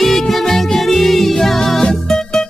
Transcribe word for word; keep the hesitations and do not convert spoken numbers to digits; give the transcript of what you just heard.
Que me querías.